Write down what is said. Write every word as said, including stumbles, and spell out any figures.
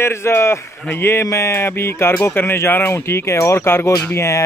ये मैं अभी कार्गो करने जा रहा हूँ, ठीक है, और कार्गोज भी हैं।